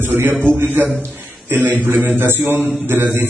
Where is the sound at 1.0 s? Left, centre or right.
Right.